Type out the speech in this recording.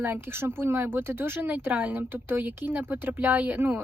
Маленьких шампунь має бути дуже нейтральним, тобто який не потрапляє, ну,